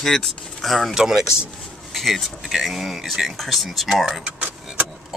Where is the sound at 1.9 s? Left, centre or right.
Centre.